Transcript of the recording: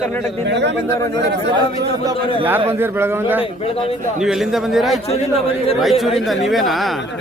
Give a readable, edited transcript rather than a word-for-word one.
ಯಾರು ಬಂದಿರ ಬೆಳಗಾವಿಂದ? ನೀವು ಎಲ್ಲಿಂದ ಬಂದಿರಾ? ರಾಯಚೂರಿಂದ. ನೀವೇನಾ?